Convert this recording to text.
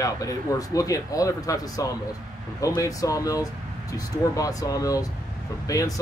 Out. But we're looking at all different types of sawmills, from homemade sawmills to store-bought sawmills, from band.